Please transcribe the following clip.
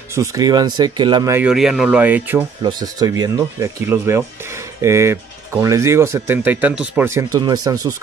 Suscríbanse, que la mayoría no lo ha hecho, los estoy viendo, de aquí los veo. Como les digo, 70 y tantos por ciento no están suscritos.